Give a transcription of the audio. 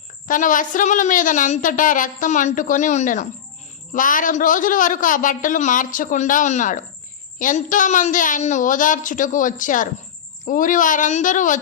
తన వస్త్రముల మీదనంతటా రక్తం అంటుకొని ఉండెను. వారం రోజుల వరకు ఆ బట్టలు మార్చకుండా ఉన్నాడు. ఎంతోమంది ఆయనను ఓదార్చుటకు వచ్చారు. ఊరి వారందరూ.